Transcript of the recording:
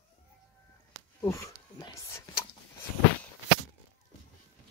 Oof, nice.